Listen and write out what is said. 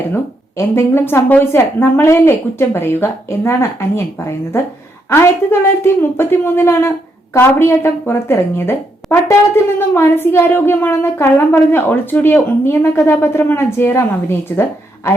എന്തെങ്കിലും സംഭവിച്ചാൽ നമ്മളെയല്ലേ കുറ്റം പറയുക എന്നാണ് അനിയൻ പറയുന്നത്. 1933 കാവടിയാട്ടം പുറത്തിറങ്ങിയത്. പട്ടാളത്തിൽ നിന്നും മാനസികാരോഗ്യമാണെന്ന് കള്ളം പറഞ്ഞ് ഒളിച്ചോടിയ ഉണ്ണിയെന്ന കഥാപാത്രമാണ് ജയറാം അഭിനയിച്ചത്.